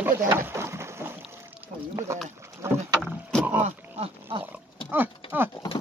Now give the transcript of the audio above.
不得了，由不得了，来来，啊啊啊啊啊！